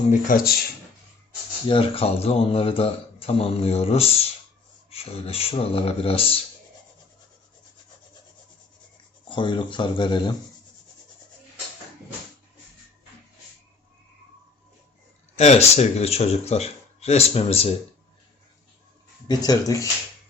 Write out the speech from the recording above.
Birkaç yer kaldı. Onları da tamamlıyoruz. Şöyle şuralara biraz koyuluklar verelim. Evet sevgili çocuklar, resmimizi bitirdik.